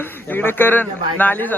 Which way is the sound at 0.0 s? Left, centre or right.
Centre.